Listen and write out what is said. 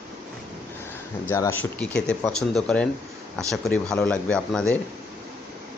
যারা শুটকি খেতে পছন্দ করেন, আশা করি ভালো লাগবে আপনাদের।